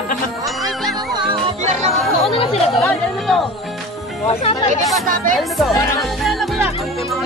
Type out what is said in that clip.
Ano na sila doon? Ano to? Pwede ba sabi? Ano to?